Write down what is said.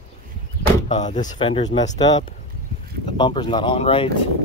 This fender's messed up. The bumper's not on right.